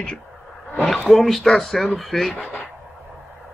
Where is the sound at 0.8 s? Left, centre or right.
Centre.